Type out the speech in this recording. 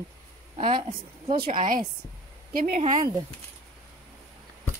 Close your eyes. Give me your hand.